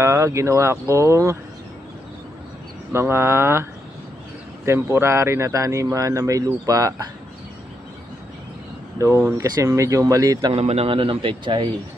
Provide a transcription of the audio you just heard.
Ginawa kong mga temporary na taniman na may lupa doon kasi medyo maliit lang naman ang ano ng pechay.